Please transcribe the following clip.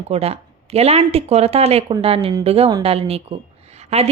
కూడా ఎలాంటి కొరత లేకుండా నిండుగా ఉండాలి నీకు. అది.